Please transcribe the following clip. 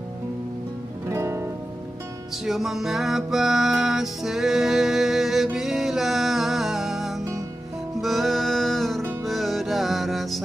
Sio mengapa se bilang berbeda rasa.